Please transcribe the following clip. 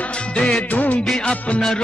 दे दूंगी अपना।